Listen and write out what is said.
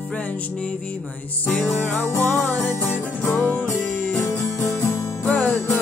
French Navy, my sailor, I wanted to control it. But